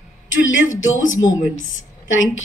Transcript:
To live those moments. Thank you.